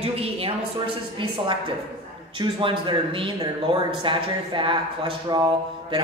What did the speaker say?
Do eat animal sources, be selective. Choose ones that are lean, that are lower in saturated fat, cholesterol, that